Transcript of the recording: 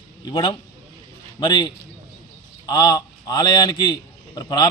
ఇవ్వడం, మరి ఆ ఆలయానికి మరి.